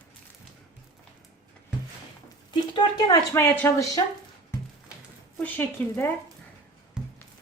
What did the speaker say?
Dikdörtgen açmaya çalışın. Bu şekilde.